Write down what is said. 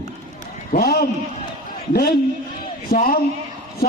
พร้อม หนึ่ง สอง